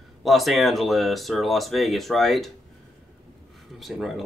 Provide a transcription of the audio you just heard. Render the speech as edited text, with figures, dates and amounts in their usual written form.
Los Angeles or Las Vegas, right? I'm saying right a